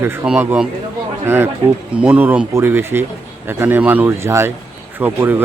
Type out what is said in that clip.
সমাগম, হ্যাঁ, খুব মনোরম পরিবেশে এখানে মানুষ যায় সপরিবার।